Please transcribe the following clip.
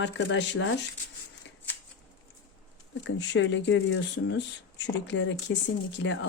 Arkadaşlar. Bakın şöyle görüyorsunuz. Çürükleri kesinlikle.